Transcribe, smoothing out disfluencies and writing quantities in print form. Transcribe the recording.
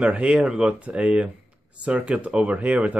Here we've got a circuit over here.